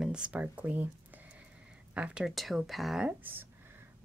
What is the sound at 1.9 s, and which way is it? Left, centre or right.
Speech, centre.